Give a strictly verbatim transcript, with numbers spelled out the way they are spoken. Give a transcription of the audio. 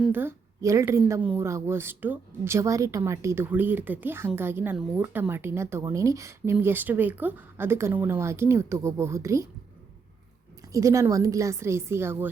ಒಂದು ಎರಡರಿಂದ ಮೂರು ಆಗುವಷ್ಟು ಜವಾರಿ ಟಮಾಟಿ, ಇದು ಹುಳಿ ಇರ್ತೈತಿ, ಹಾಗಾಗಿ ನಾನು ಮೂರು ಟಮಾಟಿನ ತೊಗೊಂಡೀನಿ. ನಿಮ್ಗೆ ಎಷ್ಟು ಬೇಕು ಅದಕ್ಕೆ ಅನುಗುಣವಾಗಿ ನೀವು ತೊಗೋಬಹುದ್ರಿ. ಇದು ನಾನು ಒಂದು ಗ್ಲಾಸ್ ರೈಸಿಗೆ ಆಗುವಷ್ಟು.